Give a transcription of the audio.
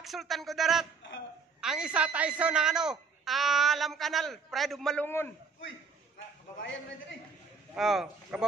Sultan Kudarat. Ang isa Tyson ng ano, Alam Kanal, Pride of Malungon. Uy, kababayan na din eh. Oh,